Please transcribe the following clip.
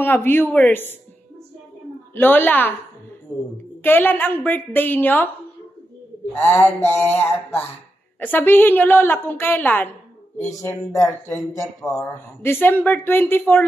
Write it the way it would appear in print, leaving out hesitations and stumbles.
Mga viewers. Lola, kailan ang birthday nyo? Ay, may pa. Sabihin nyo, Lola, kung kailan. December 24. December 24.